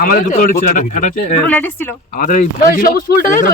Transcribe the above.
আমাদের দুটো ছিল, একটা হচ্ছে দুটো লেডিস ছিল। আমাদের এই ওই সবুজ ফুলটা দেখছো?